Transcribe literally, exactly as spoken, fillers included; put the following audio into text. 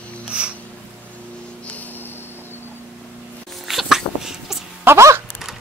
Apa?